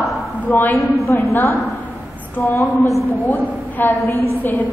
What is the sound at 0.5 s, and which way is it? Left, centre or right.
Speech, left.